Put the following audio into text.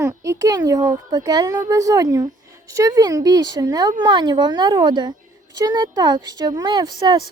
І кинь його в пекельну безодню, щоб він більше не обманював народи. Вчини так, щоб ми все.